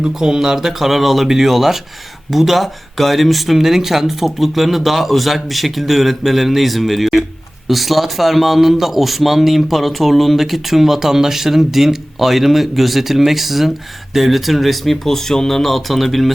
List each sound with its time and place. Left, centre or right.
0.2 s a man's voice: right; by 14.9 s centre
15.0 s speech: centre